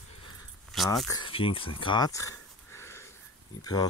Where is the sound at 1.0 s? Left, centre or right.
Centre.